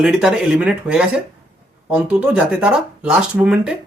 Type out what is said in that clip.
Already তারা eliminate হয়ে গেছে, অন্তত যাতে তারা লাস্ট মোমেন্টে।